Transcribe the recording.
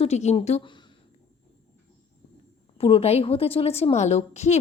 কিন্তু পুরোটাই হতে চলেছে মা লক্ষ্মী।